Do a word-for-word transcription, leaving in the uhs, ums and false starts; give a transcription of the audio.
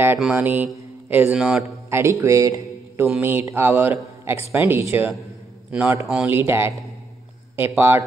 That money is not adequate to meet our expenditure. Not only that, a part.